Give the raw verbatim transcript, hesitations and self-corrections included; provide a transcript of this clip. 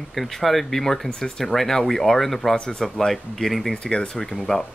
Gonna try to be more consistent. Right now we are in the process of like getting things together so we can move out.